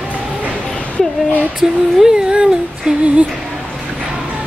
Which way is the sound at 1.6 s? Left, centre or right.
Centre.